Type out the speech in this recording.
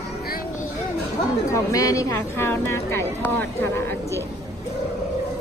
ของแม่นี่ค่ะ ข้าวหน้าไก่ทอดคาราอาเกะ